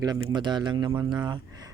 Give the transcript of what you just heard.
Lamig, madalang naman na.